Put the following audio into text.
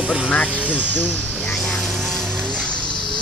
Mask खेल्छु।